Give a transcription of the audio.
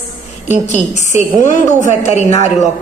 em que, segundo o veterinário local,